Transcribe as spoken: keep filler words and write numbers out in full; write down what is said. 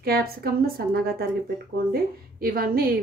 క్యాప్సికమ్ను సన్నగా తరిగి పెట్టుకోండి. ఇవన్నీ.